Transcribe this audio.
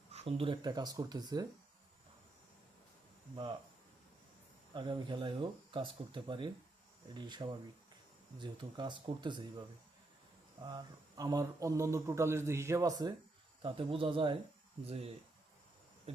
সুন্দর একটা কাজ করতেছে বা আগামী খেলায়ও কাজ করতে পারে, এটি স্বাভাবিক, যেহেতু কাজ করতেছে এইভাবে। আর আমার অন্যান্য টোটালের যে হিসাব আছে তাতে বোঝা যায় যে।